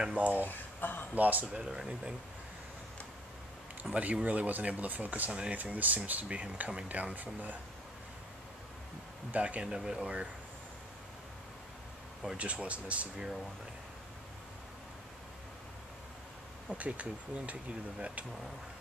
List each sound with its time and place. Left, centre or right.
0.0 s speech: right
0.4 s speech: left
1.1 s speech: right
1.5 s speech: centre
3.9 s speech: right
5.3 s speech: centre
5.6 s speech: right
9.3 s speech: right
12.4 s speech: right
16.7 s speech: right